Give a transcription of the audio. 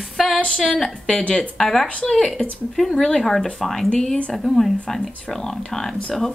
Fashion Fidgets. It's been really hard to find these. I've been wanting to find these for a long time, so.